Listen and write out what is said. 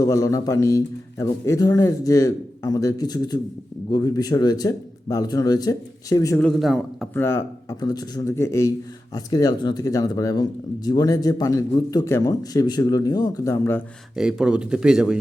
বা লোনা পানি এবং এই ধরনের যে আমাদের কিছু কিছু গভীর বিষয় রয়েছে বা আলোচনা রয়েছে, সেই বিষয়গুলো কিন্তু আপনারা আপনাদের ছোটো ছোটদেরকে এই আজকের এই আলোচনা থেকে জানাতে পারেন এবং জীবনে যে পানির গুরুত্ব কেমন সেই বিষয়গুলো নিয়েও কিন্তু আমরা এই পরবর্তীতে পেয়ে যাবো।